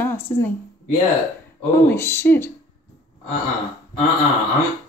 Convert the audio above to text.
Fast, isn't he? Yeah. Oh. Holy shit.